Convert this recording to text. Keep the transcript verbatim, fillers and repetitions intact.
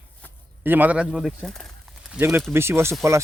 এই যে মাদার গাছগুলো দেখছেন, যেগুলো একটু বেশি বয়সে ফল আসে।